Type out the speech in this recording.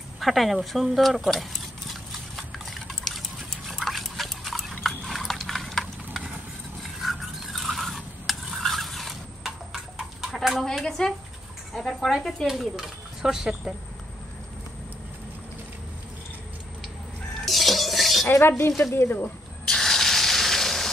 ফাটাই নেব সুন্দর করে। ফাটানো হয়ে গেছে। এবার কড়াইতে তেল দিয়ে দেবো, সর্ষের তেল। এবার ডিমটা দিয়ে দেবো।